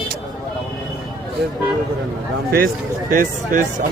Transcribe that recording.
Face face face.